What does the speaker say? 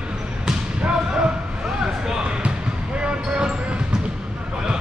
Play on, play on, play on.